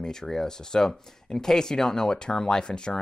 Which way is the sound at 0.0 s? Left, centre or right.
Centre.